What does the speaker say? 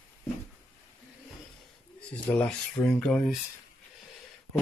This is the last room, guys.